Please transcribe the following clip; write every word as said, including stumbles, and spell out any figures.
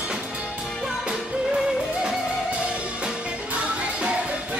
What we need. And